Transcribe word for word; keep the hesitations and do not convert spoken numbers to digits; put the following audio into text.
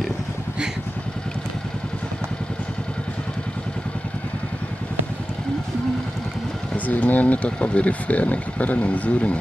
Sasa nitakuwa very fair, nikipata ni nzuri.